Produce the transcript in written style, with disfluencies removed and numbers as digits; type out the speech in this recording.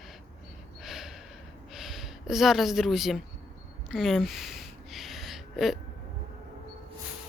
Зараз, друзі.